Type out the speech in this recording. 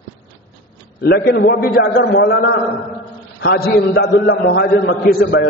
लेकिन वो भी जाकर मौलाना हाजी इमदादुल्लाह मुहाजिर मक्की से बैत।